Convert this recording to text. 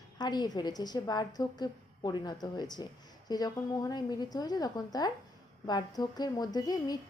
হারিয়ে ফেলেছে, সে বার্ধক্যে পরিণত হয়েছে। সে যখন মোহনায় মিলিত হয়েছে তখন তার বার্ধক্যের মধ্যে দিয়ে মৃত্যু।